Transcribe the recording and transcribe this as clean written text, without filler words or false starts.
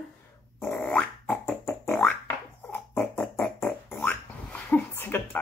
It's like a